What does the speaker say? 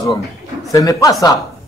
Ce n'est pas ça.